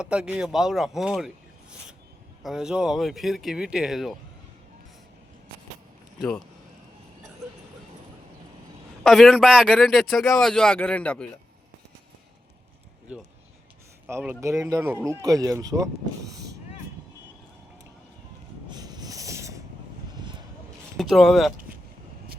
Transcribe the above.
પતંગ એ બાવરા હોરી. હવે જો, હવે ફિરકી વીટે છે. જો જો, આ વિરણભાઈ, આ ગરેંડે ચગાવવા. જો, આ ગરેંડા પીડા. જો, આપણે ગરેંડાનો લુક જ એમ છો મિત્રો. હવે.